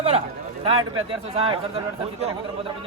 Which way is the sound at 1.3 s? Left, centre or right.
Centre.